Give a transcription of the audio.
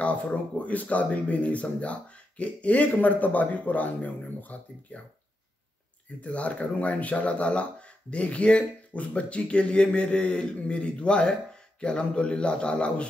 काफरों को इस काबिल भी नहीं समझा कि एक मर्तबा भी कुरान में उन्हें मुखातिब किया हो। इंतज़ार करूँगा इंशाअल्लाह ताला। देखिए, उस बच्ची के लिए मेरी दुआ है कि अल्हम्दुलिल्लाह ताला उस।